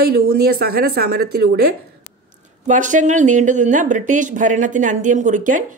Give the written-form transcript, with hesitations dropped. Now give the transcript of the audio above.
ഊന്നിയ സഹന സമരത്തിലൂടെ വർഷങ്ങൾ നീണ്ടുനിന്ന ബ്രിട്ടീഷ് ഭരണത്തിന് അന്ത്യം കുറിക്കാൻ